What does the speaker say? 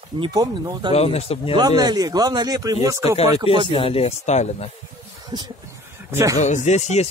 Не помню, но вот аллея. Главное, чтобы не аллея. Главная аллея. Главная аллея Приморского парка песня Победы. Аллея Сталина. Нет, ну, здесь есть.